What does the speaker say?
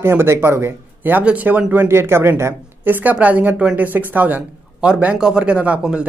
यहाँ पर देख पाओगे यहाँ जो 6/128 का वेरिएंट है इसका प्राइसिंग है 26,000 और बैंक ऑफर के तहत आपको मिलता।